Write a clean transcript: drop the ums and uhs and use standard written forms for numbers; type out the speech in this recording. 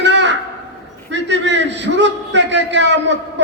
না, পৃথিবীর শুরু থেকে কিয়ামত।